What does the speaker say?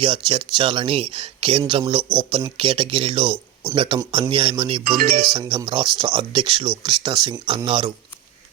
చేర్చాలని, కేంద్రంలో ఓపెన్ కేటగిరీలో ఉండటం అన్యాయమని బొందిలి సంఘం రాష్ట్ర అధ్యక్షులు కృష్ణాసింగ్ అన్నారు.